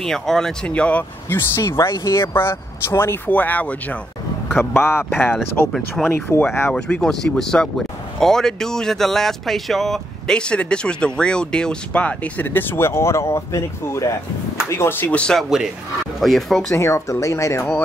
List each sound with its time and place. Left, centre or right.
0.0 s speech: centre
1.3 s speech: left
6.7 s speech: centre; by 15.0 s left
15.0 s speech: centre
15.3 s speech: centre
16.7 s speech: left